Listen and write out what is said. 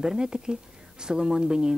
Кібернетики Соломон Беньямін.